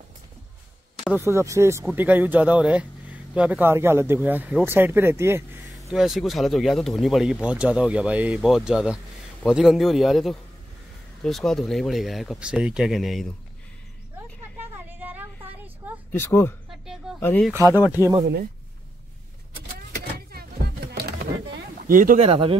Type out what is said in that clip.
दोस्तों जब से स्कूटी का यूज ज़्यादा हो रहा है तो यहाँ पे कार की हालत देखो यार, रोड साइड पे रहती है तो ऐसी कुछ हालत हो गया, तो धोनी पड़ेगी, बहुत ज़्यादा हो गया भाई, बहुत ज़्यादा, बहुत ही गंदी हो रही है यार ये तो इसको धोना ही पड़ेगा यार। कब से क्या कहने आई तू? किसको? अरे खादा भट्टी है मैं, यही तो कह रहा था।